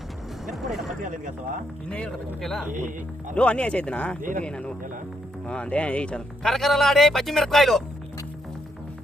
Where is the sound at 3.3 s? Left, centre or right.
Left.